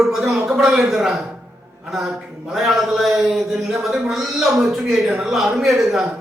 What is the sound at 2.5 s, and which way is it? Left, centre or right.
A man's voice, centre.